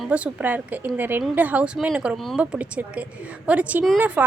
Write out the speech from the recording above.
ரொம்ப சூப்பராக இருக்குது. இந்த ரெண்டு ஹவுஸுமே எனக்கு ரொம்ப பிடிச்சிருக்கு. ஒரு சின்ன.